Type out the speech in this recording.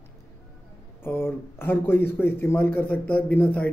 और हर कोई इसको इस्तेमाल कर सकता है बिना साइड।